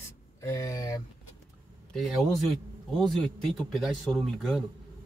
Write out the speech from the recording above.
É 11,80 o pedágio, se eu não me engano.